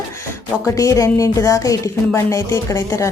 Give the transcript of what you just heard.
1-2 దాకా ఈ టిఫిన్ బండి అయితే ఇక్కడైతే.